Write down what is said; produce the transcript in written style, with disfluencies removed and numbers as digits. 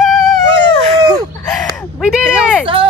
We did it! So